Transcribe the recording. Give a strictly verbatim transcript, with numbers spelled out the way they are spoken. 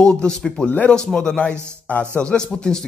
These people, let us modernize ourselves. Let's put things together.